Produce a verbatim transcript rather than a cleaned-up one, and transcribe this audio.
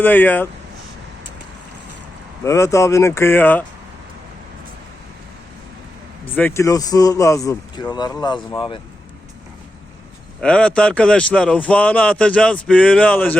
De gel. Mehmet abinin kıyağı. Bize kilosu lazım. Kiloları lazım abi. Evet arkadaşlar, ufağını atacağız, büyüğünü alacağız.